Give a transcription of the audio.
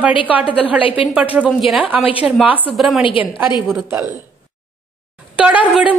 வழிகாட்டுதல்களை பின்பற்றவும் என அமைச்சர் மா. சுப்பிரமணியன் அறிவுறுத்தல். தொடர்.